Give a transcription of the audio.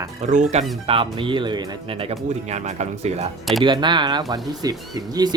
รู้กันตามนี้เลยนะไหนๆก็พูดถึงงานมหกรรมหนังสือแล้ว ในเดือนหน้านะวันที่ 10 ถึง